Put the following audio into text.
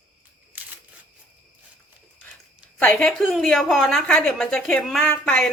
ใส่แค่ครึ่งเดียวพอนะคะ เดี๋ยวมันจะเค็มมากไป